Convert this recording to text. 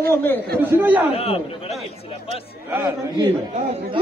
2 metros. Pero si no hay arco. Pero pará que se la pase. Claro, tranquilo.